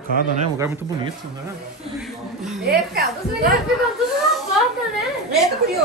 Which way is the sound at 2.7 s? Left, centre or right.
Right.